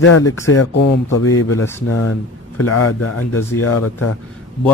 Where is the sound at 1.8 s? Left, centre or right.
Left.